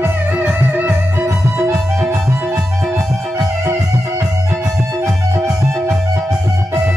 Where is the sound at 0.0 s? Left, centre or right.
Right.